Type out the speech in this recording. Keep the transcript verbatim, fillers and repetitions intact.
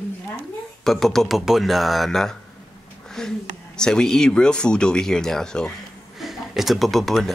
Banana. Banana. Say we eat real food over here now, so it's a banana.